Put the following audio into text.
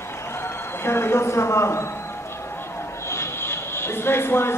Okay, we got some, this next one is